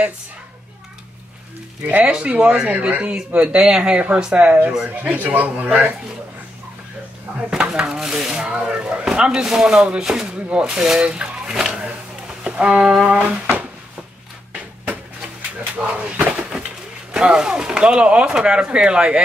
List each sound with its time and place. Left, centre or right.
1.9 s a man's voice: right
5.0 s a man's voice: right
7.3 s speech: centre
16.0 s cupboard open or close: right
17.1 s speech: centre